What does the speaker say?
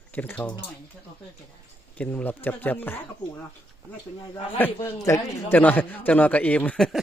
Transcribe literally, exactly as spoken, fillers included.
กินข้าว หน่อยนี่ก็เพื่อจะได้ กินหลับจับจับ กระปูเนาะแม่ตัวใหญ่ อะไรเบิ่ง จะจะนอนจะนอนกับอิ่ม